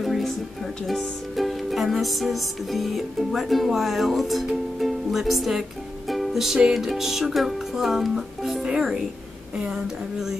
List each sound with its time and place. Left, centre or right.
0.0 s music: centre
4.7 s speech: centre
6.7 s music: centre
8.6 s speech: centre